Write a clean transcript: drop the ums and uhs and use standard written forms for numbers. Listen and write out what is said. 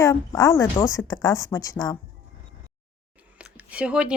але досить така смачна. Сьогодні.